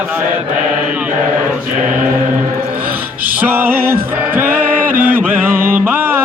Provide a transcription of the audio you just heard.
So fare thee well, my.